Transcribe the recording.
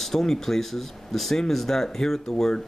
Stony places, the same is that heareth the word,